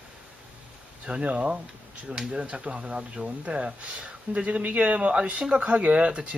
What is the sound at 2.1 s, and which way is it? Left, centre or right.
Speech, centre.